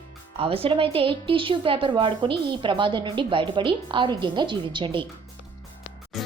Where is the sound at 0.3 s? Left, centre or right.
Centre.